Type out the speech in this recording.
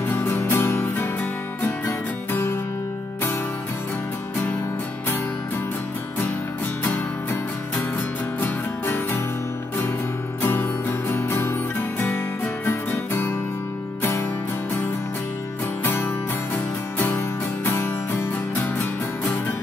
(no speech)